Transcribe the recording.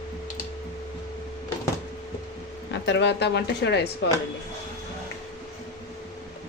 ఆ తర్వాత వంట సోడా వేసుకోవాలండి.